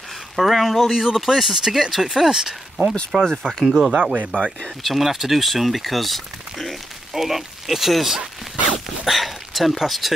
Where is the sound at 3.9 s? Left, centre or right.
Right.